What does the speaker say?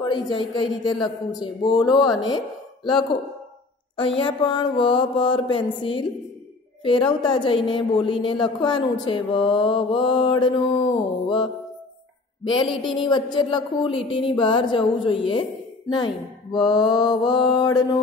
પડી જાય કઈ રીતે લખવું છે. બોલો અને લખો. અહીંયા પણ વ પર પેન્સિલ ફેરવતા જઈને બોલીને લખવાનું છે. વ વડનો વ. બે લીટીની વચ્ચે જ લખવું, લીટીની બહાર જવું જોઈએ નહીં. વ વડનો.